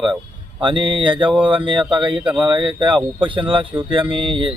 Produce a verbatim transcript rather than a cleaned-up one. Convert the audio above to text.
आणि याच्यावर आम्ही आता काही करणार आहे का उपोषणाला शेवटी आम्ही.